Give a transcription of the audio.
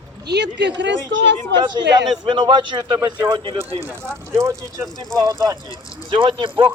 Дітки, Він кличе, Христос він каже, я не звинувачую тебе сьогодні, людина. Сьогодні часи благодаті. Сьогодні Бог.